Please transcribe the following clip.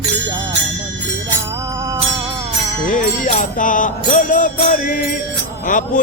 या मंदिरा. हे आता गडकरी.